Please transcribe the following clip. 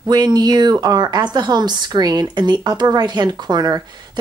When you are at the home screen in the upper right-hand corner,